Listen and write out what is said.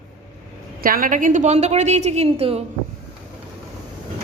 জানলাটা কিন্তু বন্ধ করে দিয়েছি কিন্তু।